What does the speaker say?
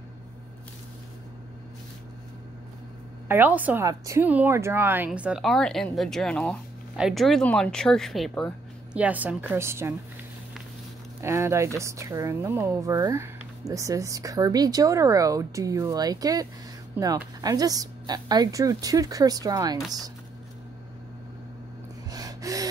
I also have two more drawings that aren't in the journal. I drew them on church paper. Yes, I'm Christian. And I just turn them over. This is Kirby Jotaro. Do you like it? No, I drew two cursed drawings.